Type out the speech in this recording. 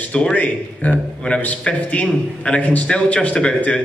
Story when I was 15, and I can still just about do it.